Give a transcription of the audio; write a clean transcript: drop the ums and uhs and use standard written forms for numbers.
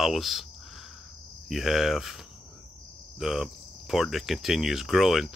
You have the part that continues growing.